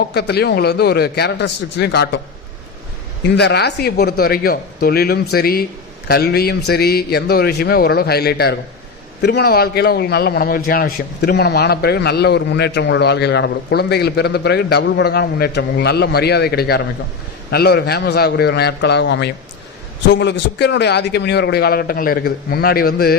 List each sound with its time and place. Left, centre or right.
0.1 s speech: left
3.3 s speech: left
20.6 s speech: left